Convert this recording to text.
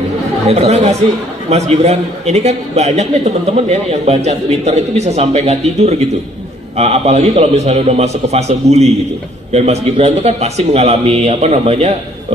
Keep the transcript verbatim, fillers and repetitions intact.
Hater. Pernah nggak sih, Mas Gibran, ini kan banyak nih teman-teman ya yang baca Twitter itu bisa sampai nggak tidur gitu. Uh, apalagi kalau misalnya udah masuk ke fase bully gitu. Dan Mas Gibran itu kan pasti mengalami apa namanya.